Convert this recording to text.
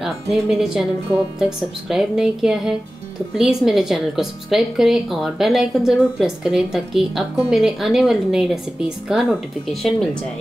आपने मेरे चैनल को अब तक सब्सक्राइब नहीं किया है तो प्लीज़ मेरे चैनल को सब्सक्राइब करें और बेल आइकन ज़रूर प्रेस करें ताकि आपको मेरे आने वाली नई रेसिपीज़ का नोटिफिकेशन मिल जाए।